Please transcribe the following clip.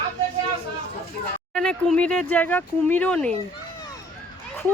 এখানে কুমিরের জায়গা, কুমিরও নেই।